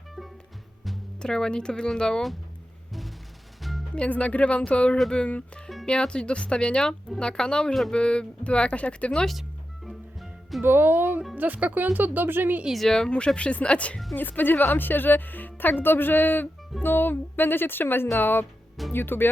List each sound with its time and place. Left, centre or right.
1.2 s speech: centre
3.6 s music: centre
3.9 s speech: left
9.8 s music: centre
10.6 s speech: right
12.9 s speech: centre
14.2 s speech: left